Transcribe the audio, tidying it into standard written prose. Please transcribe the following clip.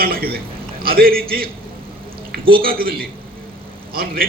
ಆಗಿದೆ. ಅದೇ ರೀತಿ ಗೋಕಾಕದಲ್ಲಿ ಆನ್ ರೆಡ್.